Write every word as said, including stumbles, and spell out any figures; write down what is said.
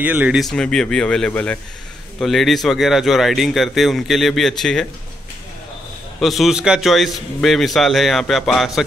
ये लेडीज़ में भी अभी अवेलेबल है, तो लेडीज़ वगैरह जो राइडिंग करते हैं उनके लिए भी अच्छी है। तो शूज़ का चॉइस बेमिसाल है, यहाँ पे आप आ सकते।